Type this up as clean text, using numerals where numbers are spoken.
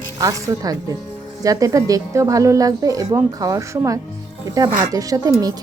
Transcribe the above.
আস্ত থাকবে, যাতে এটা দেখতেও ভালো লাগবে এবং খাওয়ার সময় এটা ভাতের সাথে মেখে।